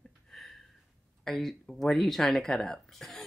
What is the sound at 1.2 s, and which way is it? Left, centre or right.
Speech, centre.